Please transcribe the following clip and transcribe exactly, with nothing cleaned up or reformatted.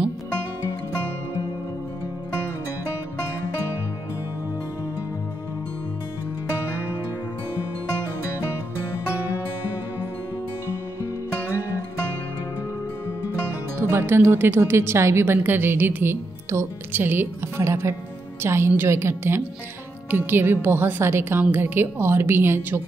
तो बर्तन धोते धोते चाय भी बनकर रेडी थी। तो चलिए अब फटाफट चाय एंजॉय करते हैं, क्योंकि अभी बहुत सारे काम घर के और भी हैं जो।